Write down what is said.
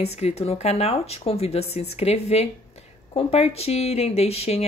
Inscrito no canal, te convido a se inscrever. Compartilhem, deixem